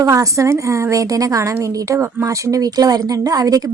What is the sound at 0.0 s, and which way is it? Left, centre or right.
Speech, right.